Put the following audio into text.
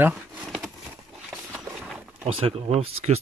Ja. Aus der